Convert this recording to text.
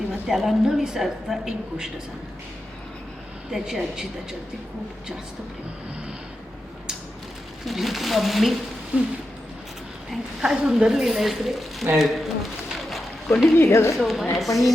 तेव्हा त्याला न विसरता एक गोष्ट सांग, त्याची आजी त्याच्यावरती खूप जास्त प्रेम करते. तुझी मम्मी. काय सुंदर लिहिलंयस रे. नाही. कोणी लिहिलं? पण ही.